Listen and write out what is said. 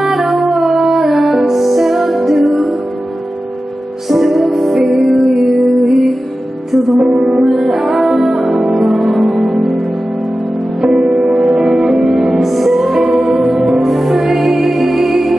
Matter what I still do, still feel you here till the moment I'm gone. Set free.